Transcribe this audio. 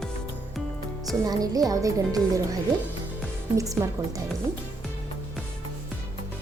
So ನಾನಿಲ್ಲಿ ಯಾವುದೇ ಗಂಟಿಲ್ದಿರೋ ಹಾಗೆ ಮಿಕ್ಸ್ ಮಾಡ್ಕೊಳ್ತಾ ಇದ್ದೀನಿ.